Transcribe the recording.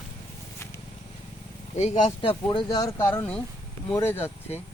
এই গাছটা পড়ে যাওয়ার কারণে মরে যাচ্ছে।